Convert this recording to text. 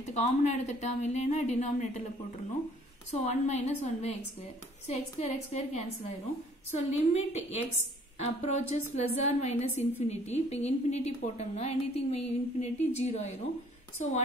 காமனாக எடுத்த டேர்ம் இல்லைன்னா டினாமினேட்டரில் போட்டுருணும். So 1 minus 1 by x square. So x square x square cancel ஆயிரும். So limit x approaches plus or minus infinity. இப்போ இங்கே இன்ஃபினிட்டி போட்டோம்னா any thing by infinity zero ஆயிரும். ஸோ.